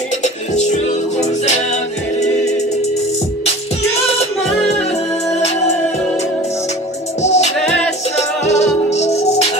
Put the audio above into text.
The truth comes out that it's you're mine. That's all.